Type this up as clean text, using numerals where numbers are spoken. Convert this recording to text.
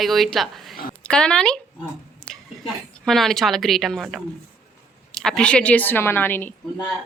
ఇగో ఇట్లా కదా నాని. మా నాని చాలా గ్రేట్ అనమాట. అప్రిషియేట్ చేస్తున్నా మా నానిని.